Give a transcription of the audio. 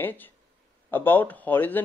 About horizon.